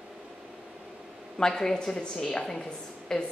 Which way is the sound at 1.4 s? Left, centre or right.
Centre.